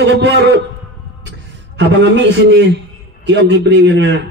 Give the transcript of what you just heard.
Ka por ruh haba nga mih shane ki ong ki briew ïa nga.